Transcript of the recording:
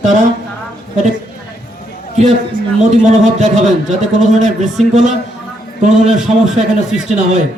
তারা একটা ক্রীড়ামোদী মনোভাব দেখাবেন, যাতে কোনো ধরনের বিশৃঙ্খলা, কোনো ধরনের সমস্যা এখানে সৃষ্টি না হয়।